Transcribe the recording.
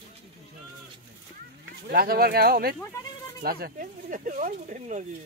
Last over କା ହୋ, Amit? Last.